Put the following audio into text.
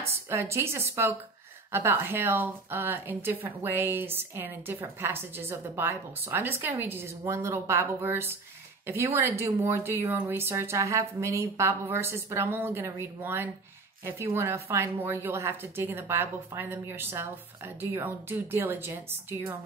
Jesus spoke about hell in different ways and in different passages of the Bible. So I'm just going to read you just one little Bible verse. If you want to do more, do your own research. I have many Bible verses, but I'm only going to read one. If you want to find more, you'll have to dig in the Bible, find them yourself, do your own due diligence, do your own